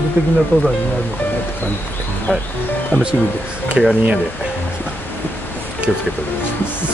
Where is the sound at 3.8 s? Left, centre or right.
Centre.